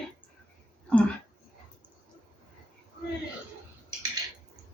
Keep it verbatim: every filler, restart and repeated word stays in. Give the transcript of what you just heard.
О.